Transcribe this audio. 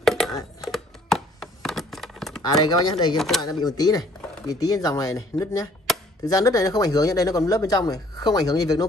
Đấy. À đây các bác nhé, đây cái này nó bị một tí này, bị tí trên dòng này này, nứt nhá. Thực ra nứt này nó không ảnh hưởng nhé, đây nó còn lớp bên trong này, không ảnh hưởng gì việc nó.